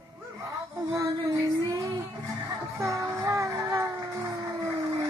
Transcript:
All the wonder we've seen.